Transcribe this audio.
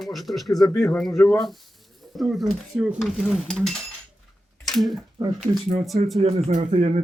Може, трошки забігла, ну жива. Тут все, тут всі практично, це я не знаю, це я не.